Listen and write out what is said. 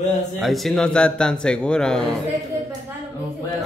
Ahí sí no está tan seguro. Puede ser que es verdad lo que dice.